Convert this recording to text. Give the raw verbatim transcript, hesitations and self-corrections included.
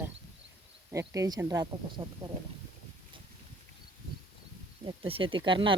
एक टेन्शन राहतं का शेतकऱ्याला. एक तर शेती करणार.